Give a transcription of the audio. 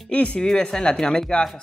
Y si vives en Latinoamérica, ya